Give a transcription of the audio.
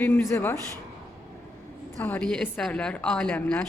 Bir müze var. Tarihi eserler, alemler.